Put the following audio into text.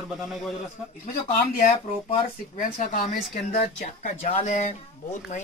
बताना एक बार जरा इसका। इसमें जो काम दिया है प्रॉपर सीक्वेंस का काम है, इसके अंदर चेक का जाल है, बहुत।